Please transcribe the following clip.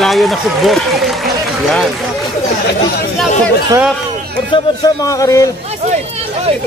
Layo na Sugbo. Yan. So, what's up? What's up, what's up mga Karylle?